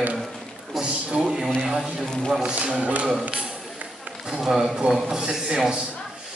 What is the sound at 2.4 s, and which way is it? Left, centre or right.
Speech, right.